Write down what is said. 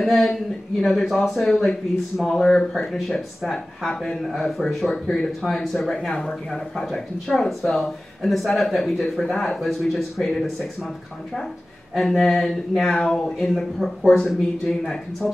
And then, you know, there's also like these smaller partnerships that happen for a short period of time. So right now I'm working on a project in Charlottesville, and the setup that we did for that was we just created a 6-month contract. And then now in the course of me doing that consulting